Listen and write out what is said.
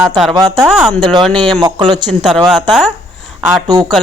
ఆ తర్వాత అందులోని మొక్కలు వచ్చిన తర్వాత ఆ 2.